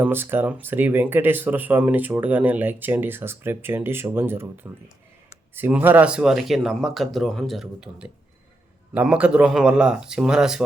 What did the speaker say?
నమస్కారం. శ్రీ వెంకటేశ్వర స్వామిని చూడగానే లైక్ చేయండి, సబ్స్క్రైబ్ చేయండి, శుభం జరుగుతుంది. సింహరాశి వారికి నమ్మక ద్రోహం జరుగుతుంది. నమ్మక ద్రోహం వల్ల సింహరాశి.